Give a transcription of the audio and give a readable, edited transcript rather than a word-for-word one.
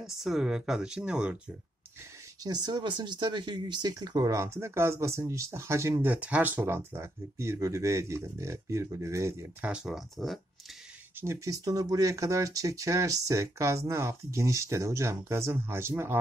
Sıvı ve gaz için ne olur diyor. Şimdi sıvı basıncı tabii ki yükseklikle orantılı. Gaz basıncı işte hacimle ters orantılı. 1 bölü V diyelim veya 1 bölü V diyelim, ters orantılı. Şimdi pistonu buraya kadar çekersek gaz ne yaptı? Genişledi. Hocam gazın hacmi